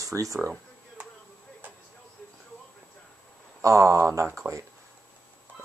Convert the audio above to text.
Free throw. Oh, not quite.